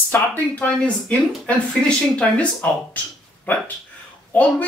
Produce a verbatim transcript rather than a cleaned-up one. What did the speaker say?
Starting time is in and finishing time is out, right? Always.